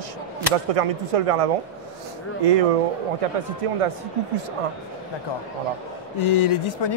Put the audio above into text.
Il va se refermer tout seul vers l'avant. Et en capacité, on a 6 coups plus 1. D'accord. Voilà. Il est disponible.